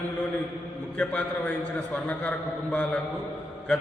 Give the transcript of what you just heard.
లోని ముఖ్య పాత్ర వహించిన స్వర్ణకార కుటుంబాలకు గత